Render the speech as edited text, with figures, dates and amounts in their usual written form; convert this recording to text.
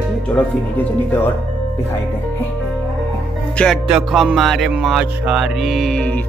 चलो फिर नीचे चली के और दिखाई दे। देखो हमारे माछारी।